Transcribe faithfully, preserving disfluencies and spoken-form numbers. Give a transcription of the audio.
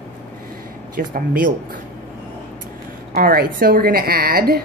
Just a milk. All right, so we're gonna add.